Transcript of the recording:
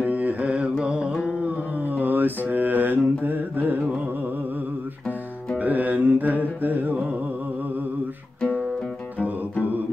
Heva sende de var, bende de var.